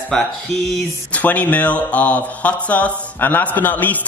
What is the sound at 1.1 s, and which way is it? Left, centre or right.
Speech, centre.